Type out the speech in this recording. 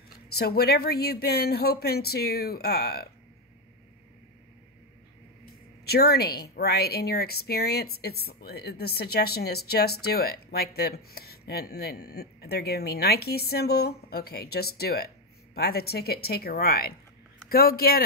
So whatever you've been hoping to journey, right, in your experience, it's the suggestion is just do it. Like and then they're giving me Nike symbol. Okay, just do it. Buy the ticket, take a ride. Go get